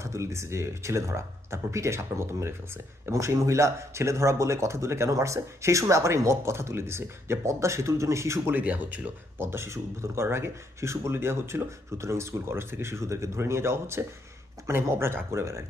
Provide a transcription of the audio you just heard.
তুলে দিছে যে ছেলে ধরা, তারপর পিঠে সাপের মতো মেরে ফেলছে। এবং সেই মহিলা ছেলে ধরা বলে কথা তুলে কেন মারছে, সেই সময় আবার এই মব কথা তুলে দিছে যে পদ্মা সেতুর জন্য শিশু বলি দেওয়া হচ্ছিল, পদ্মা সেতু উদ্বোধন করার আগে শিশু বলি দেওয়া হচ্ছিল, সুতরাং স্কুল কলেজ থেকে শিশুদেরকে ধরে নিয়ে যাওয়া হচ্ছে, মানে মবরা যা করে বেড়ায়।